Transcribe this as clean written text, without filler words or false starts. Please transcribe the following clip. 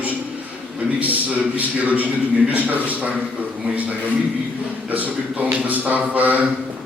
Bo nikt z bliskiej rodziny tu nie mieszka, zostali tylko moi znajomi i ja sobie tą wystawę.